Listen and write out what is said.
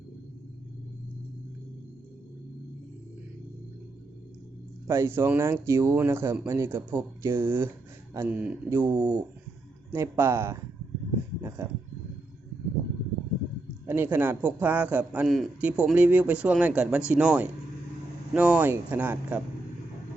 พระอีสองนางจิ๋วนะครับ อันนี้ก็พบเจออันอยู่ในป่านะครับ อันนี้ขนาดพกพาครับ อันที่ผมรีวิวไปช่วงนั้นก็มันสิน้อย น้อยขนาดครับ